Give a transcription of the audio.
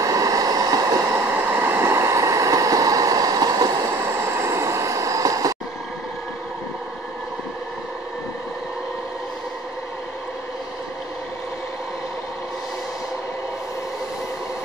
(no speech)